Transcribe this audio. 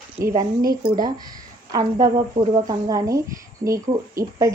ఇవన్నీ కూడా అనుభవపూర్వకంగానే నీకు ఇప్పటి.